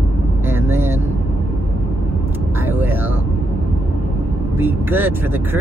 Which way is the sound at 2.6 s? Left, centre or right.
Centre.